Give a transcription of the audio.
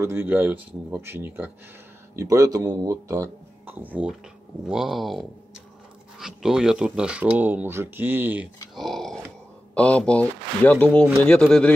Продвигаются вообще никак. И поэтому вот так вот. Вау! Что я тут нашел, мужики? Я думал, у меня нет этой.